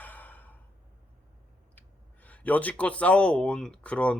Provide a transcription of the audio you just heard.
여지껏 싸워온 그런.